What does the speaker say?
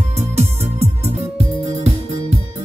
(no speech)